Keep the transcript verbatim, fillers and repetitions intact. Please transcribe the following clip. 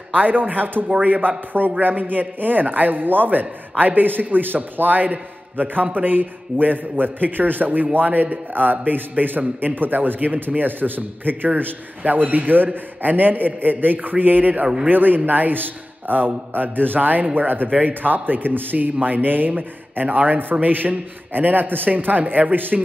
I don't have to worry about programming it in. I love it. I basically supplied the company with, with pictures that we wanted, uh, based, based on input that was given to me as to some pictures that would be good. And then it, it, they created a really nice, uh, uh, design where at the very top they can see my name and our information. And then at the same time, every single